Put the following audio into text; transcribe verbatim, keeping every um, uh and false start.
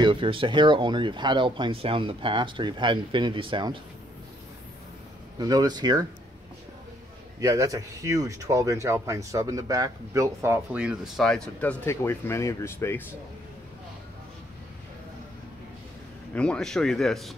If you're a Sahara owner, you've had Alpine Sound in the past, or you've had Infinity Sound. You'll notice here, yeah, that's a huge twelve inch Alpine sub in the back, built thoughtfully into the side so it doesn't take away from any of your space. And I want to show you this.